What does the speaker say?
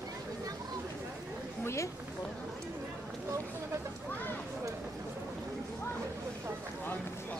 Mouillé?